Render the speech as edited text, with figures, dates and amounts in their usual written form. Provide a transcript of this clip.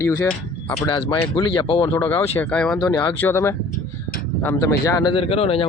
છે. આપણે આજ માઇક ભૂલી ગયા, પવન થોડોક આવશે, કાંઈ વાંધો નહીં, હાંકજો તમે. આમ તમે જ્યાં નજર કરો ને ત્યાં.